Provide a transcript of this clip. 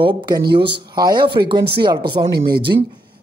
Can use higher frequency ultrasound imaging.